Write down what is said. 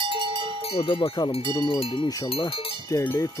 O da bakalım durumu oldu inşallah derleyip.